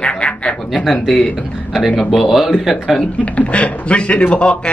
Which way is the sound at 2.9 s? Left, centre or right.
Left.